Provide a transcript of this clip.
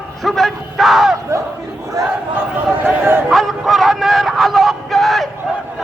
শুভেচ্ছা আল কোরআনের আলোকে।